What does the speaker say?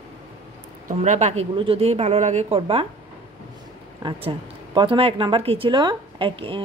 তোমরা বাকিগুলো যদি ভালো লাগে করবা। আচ্ছা, প্রথমে 1 নাম্বার কী ছিল? এক।